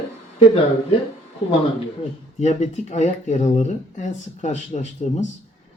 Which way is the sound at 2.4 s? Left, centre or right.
Left.